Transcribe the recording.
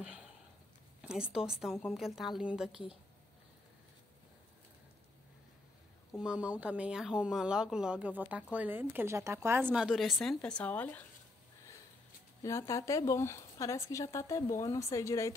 Esse tostão, como que ele tá lindo aqui. O mamão também, a romã, logo, logo eu vou tá colhendo, que ele já tá quase amadurecendo, pessoal, olha. Já tá até bom, parece que já tá até bom, eu não sei direito.